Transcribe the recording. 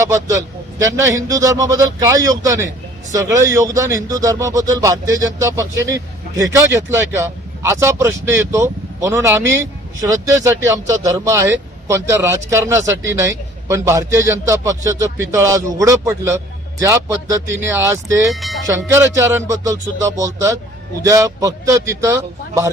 बद्दल त्यांना हिंदू धर्माबद्दल काय योगदान आहे? सगळं योगदान हिंदू धर्माबद्दल भारतीय जनता पक्षाने ठेका घेतलाय का, असा प्रश्न येतो. म्हणून आम्ही श्रद्धेसाठी आमचा धर्म आहे, कोणत्या राजकारणासाठी नाही. पण भारतीय जनता पक्षाचं पितळ आज उघडं पडलं. ज्या पद्धतीने आज ते शंकराचार्यांबद्दल सुद्धा बोलतात, उद्या फक्त तिथं.